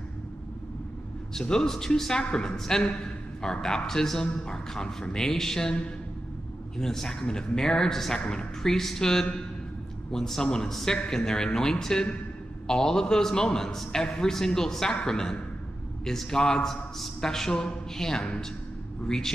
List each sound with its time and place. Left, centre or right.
1.3 s a man's voice: centre